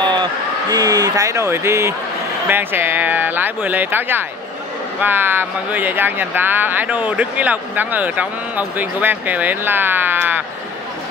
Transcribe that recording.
Gì thay đổi thì Bèn sẽ lái buổi lễ trao giải và mọi người dễ dàng nhận ra idol Đức Nghi Lộc đang ở trong ống kính của Bèn, kế bên là.